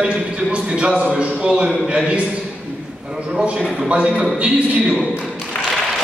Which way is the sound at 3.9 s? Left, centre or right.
Right.